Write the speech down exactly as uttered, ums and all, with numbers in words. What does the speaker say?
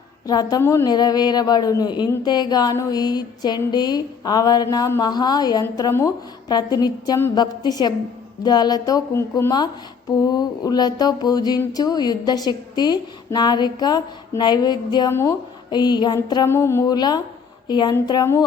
వ్రతము నెరవేరబడును. ఇంతేగాను ఈ చండీ ఆవరణ మహా యంత్రము ప్రతినిత్యం భక్తి శ్రద్ధలతో కుంకుమ పువ్వులతో పూజించు యుద్ధశక్తి నారిక నైవేద్యము ఈ యంత్రము మూల యంత్రము.